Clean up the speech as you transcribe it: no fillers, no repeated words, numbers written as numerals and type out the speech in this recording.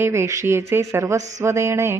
वेश्येचे सर्वस्व देणे.